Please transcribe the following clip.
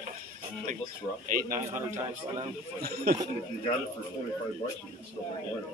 I think 800-900 times by now. If you got it for $25, you could still make money.